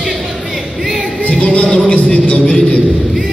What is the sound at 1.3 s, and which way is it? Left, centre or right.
Music, left.